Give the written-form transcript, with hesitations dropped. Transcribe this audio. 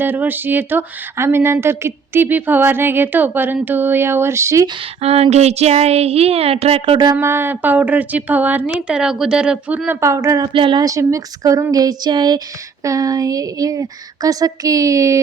दरवर्षी येतो. आम्ही नंतर किती बी फवारण्या घेतो, परंतु यावर्षी घ्यायची आहे ही ट्रायकोडर्मा पावडरची फवारणी. तर अगोदर पूर्ण पावडर आपल्याला अशी मिक्स करून घ्यायची आहे. कसं की.